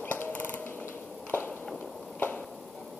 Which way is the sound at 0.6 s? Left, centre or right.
Left.